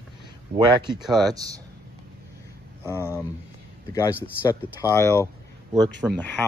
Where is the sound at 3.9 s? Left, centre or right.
Centre.